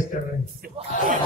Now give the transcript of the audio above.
कर रहे हैं।